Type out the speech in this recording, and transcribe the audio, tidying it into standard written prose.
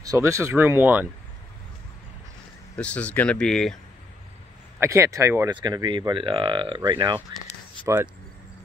So this is room one. This is going to be, I can't tell you what it's going to be, but right now, but.